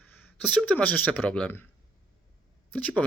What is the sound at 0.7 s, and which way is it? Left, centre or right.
Speech, left.